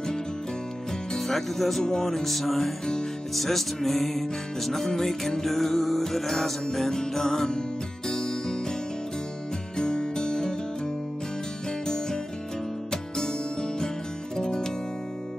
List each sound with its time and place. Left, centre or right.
1.1 s speech: centre
2.0 s music: centre; by 8.5 s left
9.8 s music: left
12.9 s music: left